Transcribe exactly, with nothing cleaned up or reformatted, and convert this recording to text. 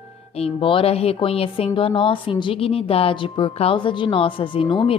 Embora reconhecendo a nossa indignidade por causa de nossas inúmeras